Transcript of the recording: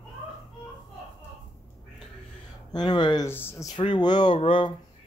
Anyways, it's free will, bro.